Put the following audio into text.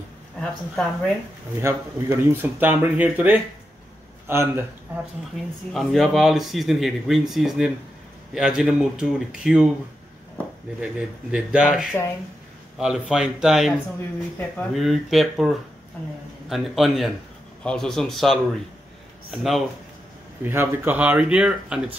I have some tamarind. And we're gonna use some tamarind here today. And I have some green seasoning. And we have all the seasoning here, the green seasoning, the Ajinomoto, the cube, the dash, thyme, all the fine thyme, I have some wee pepper, wee pepper, and the onion. And the onion, also some celery. And now we have the kahari there, and it's